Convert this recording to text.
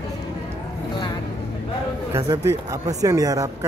Telat. Kak Septi, apa sih yang diharapkan?